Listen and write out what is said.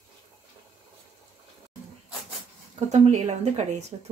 கொத்தமல்லி இலை வந்து கடைசியில்.